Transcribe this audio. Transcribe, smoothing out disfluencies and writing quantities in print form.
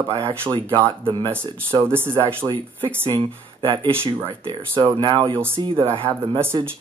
I actually got the message. So this is actually fixing that issue right there. So now you'll see that I have the message.